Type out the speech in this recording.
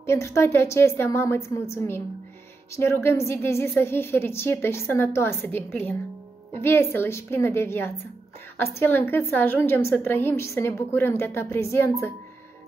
Pentru toate acestea, mamă, îți mulțumim și ne rugăm zi de zi să fii fericită și sănătoasă din plin, veselă și plină de viață, astfel încât să ajungem să trăim și să ne bucurăm de-a ta prezență.